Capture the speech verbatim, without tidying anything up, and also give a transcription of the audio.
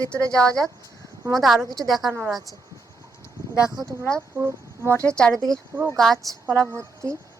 ভিতরে যাওয়া যাক, তোমাদের আরও কিছু দেখানোর আছে। দেখো তোমরা পুরো মঠের চারিদিকে পুরো গাছপালা ভর্তি।